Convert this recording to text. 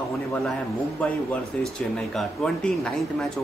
होने वाला है मुंबई वर्सेस चेन्नई का 29th match.